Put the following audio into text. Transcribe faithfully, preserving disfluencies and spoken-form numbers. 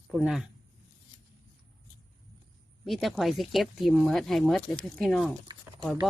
พุ่นนะ มีแต่ข่อยสิเก็บทิมเมิดให้เมิดเลยพี่น้องข่อยบ่